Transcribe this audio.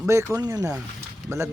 Bacon yun ah. Balag.